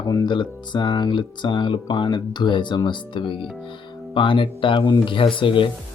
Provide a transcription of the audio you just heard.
टाकून त्याला चांगलं चांगलं पाण्यात धुवायचं मस्तपैकी. पाण्यात टाकून घ्या सगळे.